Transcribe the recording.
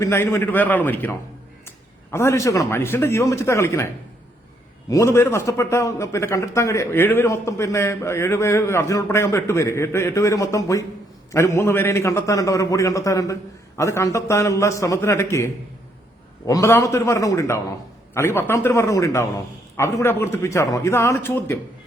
പിന്നെ അതിന് വേണ്ടിയിട്ട് വേറെ ആൾ മരിക്കണോ? അതാലോചിച്ച് നോക്കണം. മനുഷ്യന്റെ ജീവൻ വെച്ചിട്ടാണ് കളിക്കണേ. 3 പേര് നഷ്ടപ്പെട്ട പിന്നെ കണ്ടെത്താൻ കഴിയ 7 പേര് മൊത്തം, പിന്നെ 7 പേര് അർജുൻ ഉൾപ്പെടെ ആകുമ്പോൾ 8 പേര്, 8 പേര് മൊത്തം പോയി. അതിൽ 3 പേരെ ഇനി കണ്ടെത്താനുണ്ട്, അവരെ ബോഡി കണ്ടെത്താനുണ്ട്. അത് കണ്ടെത്താനുള്ള ശ്രമത്തിനിടയ്ക്ക് 9ാമത്തെ ഒരു മരണം കൂടി ഉണ്ടാവണോ, അല്ലെങ്കിൽ 10ാമത്തെ ഒരു മരണം കൂടി ഉണ്ടാവണോ, അവരും കൂടി അപകടത്തിൽ പിച്ചാടണോ? ഇതാണ് ചോദ്യം.